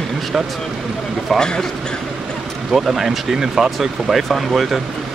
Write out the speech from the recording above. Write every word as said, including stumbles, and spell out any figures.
Innenstadt gefahren ist, dort an einem stehenden Fahrzeug vorbeifahren wollte.